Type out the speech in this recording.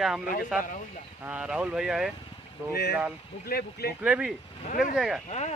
हम लोग के साथ। हाँ, राहुल भैया है। तो फिलहाल भुकले भी जाएगा।